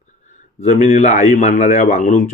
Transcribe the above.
जमिनीला आई मानणाऱ्या वांगणूंच्या.